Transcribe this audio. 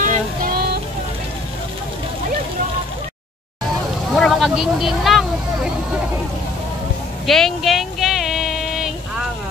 Mura makagingging lang. Geng, geng, geng.